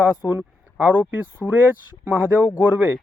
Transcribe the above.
असून आरोपी सुरेश महादेव गोरवे.